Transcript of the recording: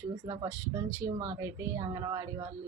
చూసిన ఫస్ట్ నుంచి మాకైతే అంగన్వాడీ వాళ్ళు.